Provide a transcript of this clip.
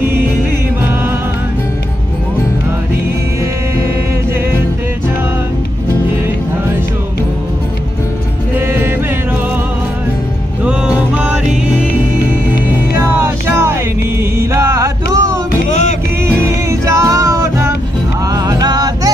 নীলিমায় মন হারিয়ে যেতে চায়, যেথায় সময় থেমে রয় তোমারই আশায়। নীলা তুমি কি চাও না হারাতে?